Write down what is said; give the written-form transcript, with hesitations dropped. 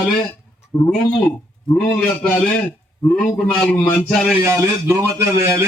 రూములు కట్టాలి, రూముకు 4 మంచాలు వేయాలి, దోమతెరలు వేయాలి.